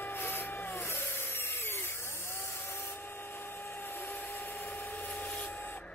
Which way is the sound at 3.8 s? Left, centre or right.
Left.